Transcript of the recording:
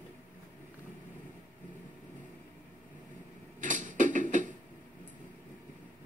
(no speech)